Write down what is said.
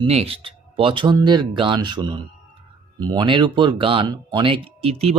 Next, পছন্দের গান শুনুন। মনের উপর গান অনেক।